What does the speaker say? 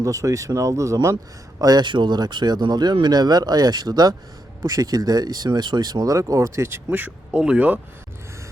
Soy ismini aldığı zaman Ayaşlı olarak soyadını alıyor. Münevver Ayaşlı da bu şekilde isim ve soy isim olarak ortaya çıkmış oluyor.